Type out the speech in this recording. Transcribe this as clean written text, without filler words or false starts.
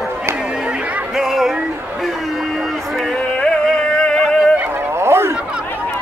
Me no music.